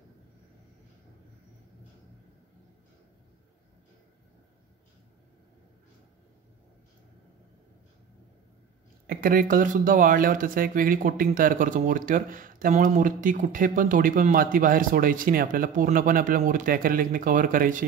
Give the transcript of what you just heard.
Acrylic कलरसुद्धा वाळल्यावर त्याचा एक वेगळी कोटिंग तयार करतो मूर्तीवर, त्यामुळे मूर्ती कुठे पण थोडी पण माती बाहेर सोडायची नाही आपल्याला, पूर्णपणे आपल्या मूर्ती ॲक्रेलिकने कव्हर करायची.